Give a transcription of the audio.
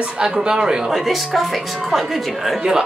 Agrabaria. Like, this graphics are quite good, you know. Yeah, like